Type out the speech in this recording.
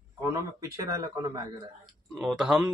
कोनो में पीछे रहेला, कोनो में आगे रहेला। वो तो हम।